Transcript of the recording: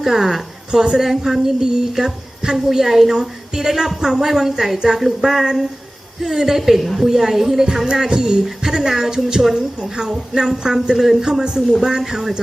ก็ขอแสดงความยินดีกับท่านผู้ใหญ่เนาะ ตี้ได้รับความไว้วางใจ๋จากลูกบ้าน หื้อได้เป๋นผู้ใหญ่ หื้อได้ทำหน้าตี้พัฒนาชุมชนของเฮา นำความเจริญเข้ามาสู่หมู่บ้านเฮาเจ้